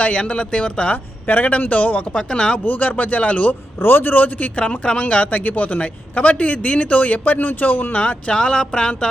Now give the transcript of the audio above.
ఎండల తీవ్రత పెరగడంతో ఒక పక్కన భూగర్భ జలాలు రోజు రోజుకి క్రమక్రమంగా తగ్గిపోతున్నాయి. కాబట్టి దీనితో ఎప్పటి నుంచో ఉన్న చాలా ప్రాంతాల.